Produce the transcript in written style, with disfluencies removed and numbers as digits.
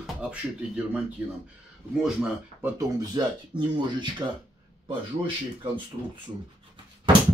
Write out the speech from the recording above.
Обшитый дермантином. Можно потом взять немножечко пожестче конструкцию.